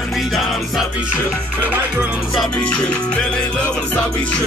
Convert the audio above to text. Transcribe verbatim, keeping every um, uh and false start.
Me down the South Beach Strip. Met a white girl on the South Beach Strip. Fell in love on the South Beach Strip.